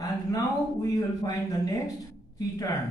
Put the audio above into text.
And now we will find the next three terms.